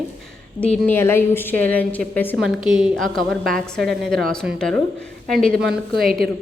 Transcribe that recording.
దీన్ని ఎలా యూజ్ చేయాలి అని చెప్పేసి మనకి ఆ cover back side అనేది రాసుంటారు. అండ్ ఇది మనకు 80.